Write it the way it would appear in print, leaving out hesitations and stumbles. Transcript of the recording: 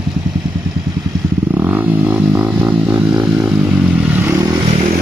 (no speech)